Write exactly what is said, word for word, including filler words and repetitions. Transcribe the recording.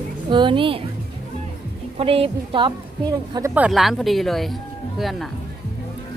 เออนี่ พอดีพี่จ๊อบพี่เขาจะเปิดร้านพอดีเลย เพื่อนอะ